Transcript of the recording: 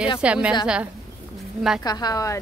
Kuuza Kahawa.